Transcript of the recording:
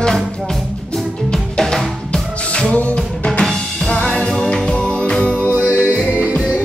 So I don't wanna wait.